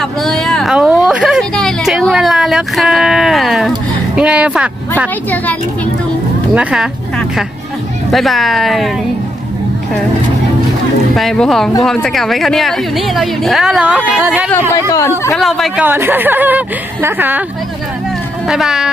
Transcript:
ลับเลยอ่ะ เอา ไม่ได้เลย ถึงเวลาแล้วค่ะ ยังไงฝาก ไว้เจอกันเชียงตุง นะคะ ค่ะ บ๊ายบายค่ะไปบัวหองบัวหองจะกลับไหมคะเนี่ย เราอยู่นี่เราอยู่นี่ เออเหรอเอองั้นเราไปก่อนงั้นเราไปก่อน นะคะ บ๊ายบาย